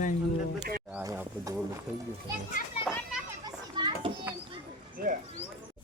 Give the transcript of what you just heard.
અહીંયા આપણું દોરડું થઈ ગયું છે.